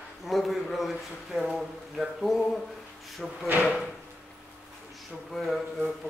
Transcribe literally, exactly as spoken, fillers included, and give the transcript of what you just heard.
Ми вибрали цю тему для того, щоб, щоб.